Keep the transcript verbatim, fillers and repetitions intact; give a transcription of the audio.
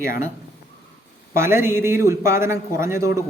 പല രീതിയിൽ ഉൽപ്പാദനം കുറഞ്ഞതോടു.